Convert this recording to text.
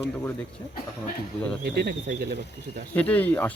তদন্ত করে দেখছে, এখনও ঠিক বোঝা যাচ্ছে না। হেঁটে নাকি সাইকেলে বা কিছুতে আসছে? হেঁটেই।